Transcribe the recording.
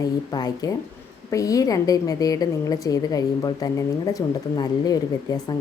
ഈ പായ്ക്ക്. അപ്പോൾ ഈ രണ്ട് മെത്തേഡ് നിങ്ങൾ ചെയ്ത് കഴിയുമ്പോൾ തന്നെ നിങ്ങളുടെ ചുണ്ടത്ത് നല്ലൊരു വ്യത്യാസം.